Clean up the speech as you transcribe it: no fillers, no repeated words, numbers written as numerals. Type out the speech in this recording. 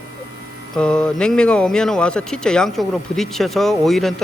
냉매가 오면 와서 T자 양쪽으로 부딪혀서 오일은.